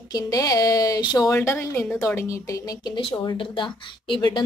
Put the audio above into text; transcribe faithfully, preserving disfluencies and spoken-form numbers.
നെക്കിന്റെ ഷോൾഡറിൽ നിന്ന് തുടങ്ങിയിട്ട് നെക്കിന്റെ ഷോൾഡർ ദാ ഇവിടെ.